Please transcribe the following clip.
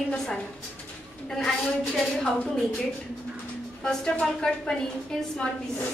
Masala. Then I am going to tell you how to make it. First of all, cut paneer in small pieces.